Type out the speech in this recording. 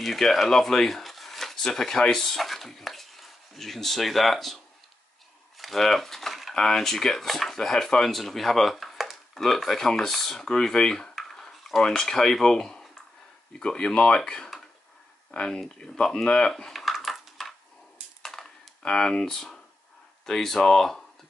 You get a lovely zipper case, as you can see that there, and you get the headphones, and if we have a look, they come with this groovy orange cable. You've got your mic and your button there, and these are the